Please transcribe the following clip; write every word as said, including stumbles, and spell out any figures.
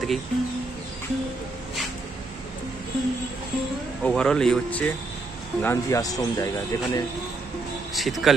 থেকেই। ওভারঅল এই হচ্ছে গান্ধী আশ্রম জায়গা, যেখানে শীতকালে।